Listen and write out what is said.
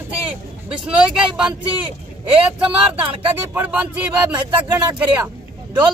बिश्नोई का ही बंची, ए चमार धान का पड़ बंची, वह मैं तक गणा करया।